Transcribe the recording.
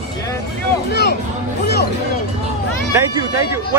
Thank you, thank you.